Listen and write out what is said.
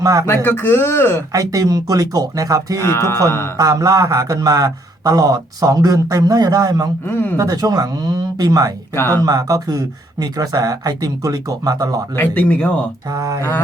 มากๆเลย นั่นก็คือ ไอติมกุลิโกะนะครับที่ทุกคนตามล่าหากันมาตลอด 2 เดือนเต็มน่าจะได้มั้งตั้งแต่ช่วงหลังปีใหม่เป็นต้นมาก็คือมีกระแสไอติมกุลิโกะมาตลอดเลย ไอติมอีกแล้วเหรอ ใช่